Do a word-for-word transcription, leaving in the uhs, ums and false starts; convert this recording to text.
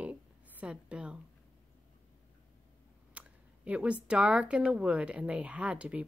Said Bill. It was dark in the wood and they had to be